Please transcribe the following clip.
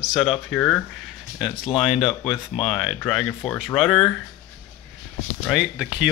Set up here, and it's lined up with my DragonForce rudder, right? The keel.